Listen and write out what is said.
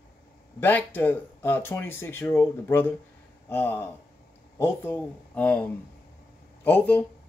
Back to 26-year-old, the brother, Otho.